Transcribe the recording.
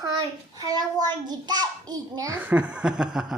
ให้เราว่าหยิบได้อีกนะ